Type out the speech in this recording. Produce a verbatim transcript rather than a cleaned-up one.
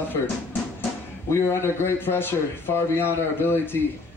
Suffered. We were under great pressure, far beyond our ability.